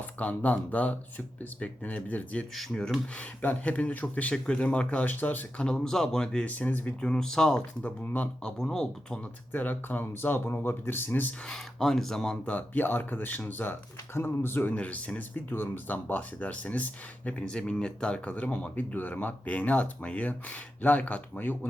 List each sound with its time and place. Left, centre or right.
0.0 s speech: left
5.5 s speech: centre
6.5 s speech: left
7.0 s speech: centre
7.8 s speech: left
8.5 s speech: centre
9.5 s speech: left
11.4 s speech: centre
12.5 s speech: left
15.4 s speech: left